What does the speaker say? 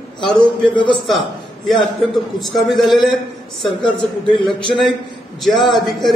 आरोग्य व्यवस्था या अत्यंत कुचकामी झालेल्या आहेत. सरकारचं कुठेही लक्ष नाही. ज्या अधिकारी